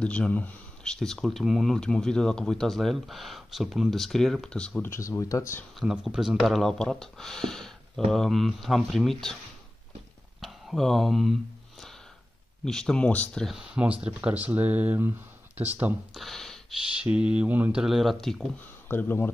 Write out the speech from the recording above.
De genul. Știți că în ultimul video, dacă vă uitați la el, o să-l pun în descriere, puteți să vă duceți să vă uitați, când am făcut prezentarea la aparat, am primit niște monstre pe care să le testăm. Și unul dintre ele era Ticu, care vi l-am arătat.